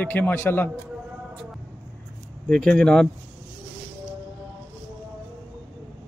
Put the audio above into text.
देखें माशाल्लाह, देखें जनाब।